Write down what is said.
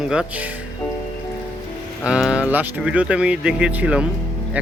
গাছ। লাস্ট ভিডিওতে আমি দেখিয়েছিলাম।